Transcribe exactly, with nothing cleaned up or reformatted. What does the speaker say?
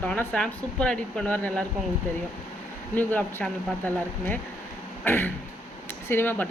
ஆனால் சாம் சூப்பராக எடிட் பண்ணுவார்னு எல்லாருக்கும் உங்களுக்கு தெரியும். New craft channel பார்த்த எல்லாருக்குமே. சினிமா பாட்டு.